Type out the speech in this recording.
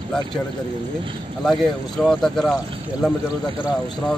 Black చేయడం జరిగింది. అలాగే హుస్నాబాద్ దగ్గర ఎల్లమ్మ చెరువు దగ్గర హుస్నాబాద్.